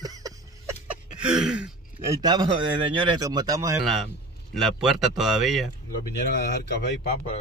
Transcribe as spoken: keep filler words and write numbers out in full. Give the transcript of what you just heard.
Ahí estamos, señores, como estamos en la, la puerta todavía. Los vinieron a dejar café y pan para